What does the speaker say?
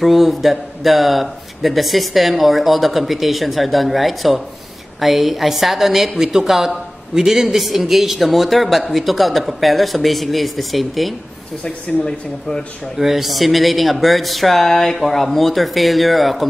Prove that the system or all the computations are done right. So I sat on it. We took out, we didn't disengage the motor, but we took out the propeller. So basically it's the same thing. So it's like simulating a bird strike. We're simulating a bird strike or a motor failure or a